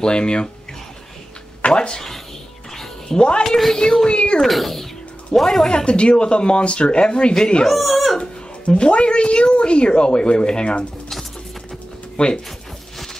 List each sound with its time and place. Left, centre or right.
0.0 s speech: left
1.7 s speech: centre
2.7 s cat: centre
3.2 s speech: left
3.4 s speech: centre
3.7 s speech: centre
4.1 s speech: left
4.4 s speech: centre
5.7 s speech: left
7.6 s speech: centre
8.2 s speech: left
12.2 s speech: left